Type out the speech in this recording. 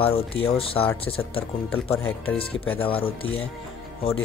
होती है और 60 से 70 quintal per hectare इसकी पैदावार होती है। और।